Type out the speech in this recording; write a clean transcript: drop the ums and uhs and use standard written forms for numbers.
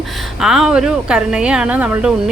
ആ ഒരു കരുണയാണ് നമ്മളുടെ ഉണ്ണി.